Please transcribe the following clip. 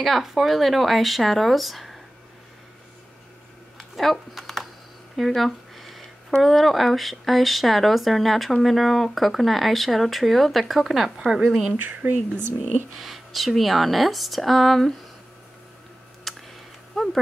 I got four little eyeshadows. Oh, here we go. Four little eyeshadows. They're natural mineral coconut eyeshadow trio. The coconut part really intrigues me, to be honest. What